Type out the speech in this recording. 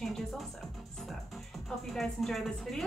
Changes also. So hope you guys enjoy this video.